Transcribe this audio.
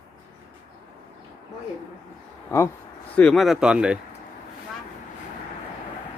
บ่เห็น เอาซื้อมาแต่ตอนไหน ว่าง